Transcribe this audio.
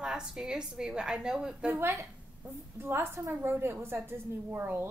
Last few years I know we went. The last time I rode it was at Disney World.